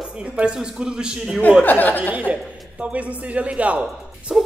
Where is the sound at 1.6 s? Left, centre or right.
Left.